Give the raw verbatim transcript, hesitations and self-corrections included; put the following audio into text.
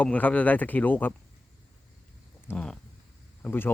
มกันครับจะได้สักกี่ลูกครับ อ่า ท่านผู้ชม